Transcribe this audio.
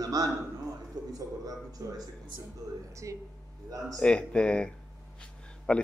Mano, ¿no? Esto me hizo acordar mucho a ese concepto de danza.